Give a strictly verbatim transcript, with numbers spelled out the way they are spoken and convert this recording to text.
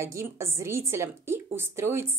Зрителям и устроить.